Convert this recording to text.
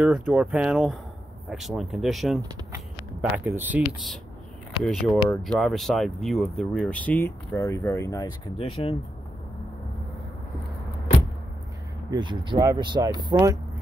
Rear door panel, excellent condition. Back of the seats. Here's your driver's side view of the rear seat. Very, very nice condition. Here's your driver's side front.